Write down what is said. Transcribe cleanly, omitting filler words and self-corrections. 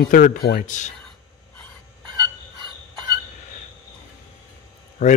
Third points. Right